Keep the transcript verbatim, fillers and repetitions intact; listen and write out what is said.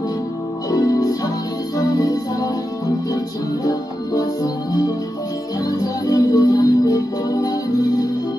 사랑해 사랑해 사랑해 꿈결처럼 왔어. 여자들도 달콤하니.